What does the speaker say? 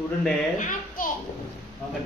ചൂടുണ്ടേ. നോക്കട്ടെ.